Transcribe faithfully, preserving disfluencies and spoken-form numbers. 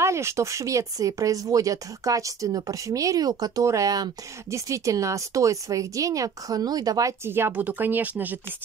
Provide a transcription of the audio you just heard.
Что в Швеции производят качественную парфюмерию, которая действительно стоит своих денег. Ну и давайте я буду, конечно же, тестировать.